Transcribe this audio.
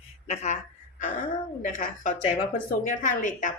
นะคะ อ้าวนะคะ เข้าใจว่าเพิ่นส่งแนวทางเลขดับ